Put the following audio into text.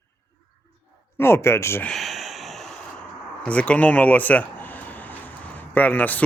Ну, опять же, зекономилося певна сума.